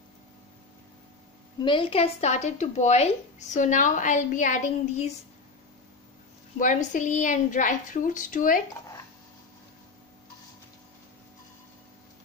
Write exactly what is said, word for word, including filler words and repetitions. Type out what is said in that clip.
Milk has started to boil, so now I'll be adding these vermicelli and dry fruits to it.